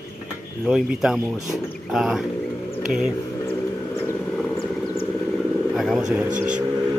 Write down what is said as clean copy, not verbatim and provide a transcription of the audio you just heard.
Lo invitamos a que hagamos ejercicio.